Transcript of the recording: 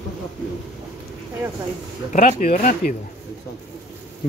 Rápido, rápido. Exacto.